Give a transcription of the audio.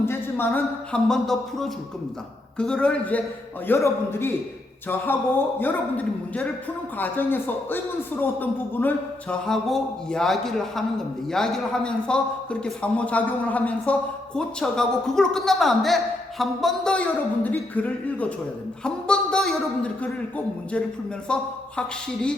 문제지만은 한 번 더 풀어줄 겁니다. 그거를 이제 여러분들이 저하고 여러분들이 문제를 푸는 과정에서 의문스러웠던 부분을 저하고 이야기를 하는 겁니다. 이야기를 하면서 그렇게 상호작용을 하면서 고쳐가고 그걸로 끝나면 안 돼. 한 번 더 여러분들이 글을 읽어줘야 됩니다. 한 번 더 여러분들이 글을 읽고 문제를 풀면서 확실히.